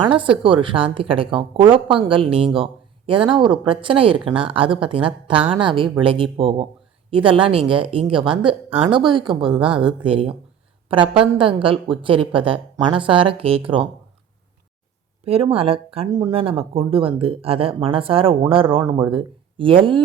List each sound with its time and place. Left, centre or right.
0.1 s speech: right
15.2 s speech: right